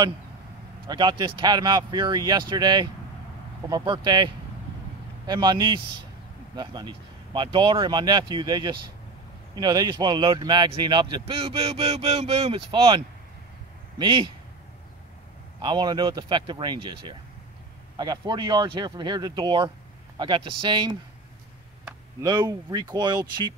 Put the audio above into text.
I got this Catamount Fury yesterday for my birthday, and my niece, not my niece, my daughter and my nephew, they just, you know, they just want to load the magazine up, just boom, boom, boom, boom, boom. It's fun. Me, I want to know what the effective range is here. I got 40 yards here from here to the door. I got the same low recoil, cheap